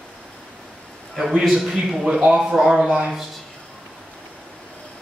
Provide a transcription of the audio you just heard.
That we as a people would offer our lives to you.